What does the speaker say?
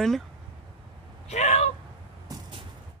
Two.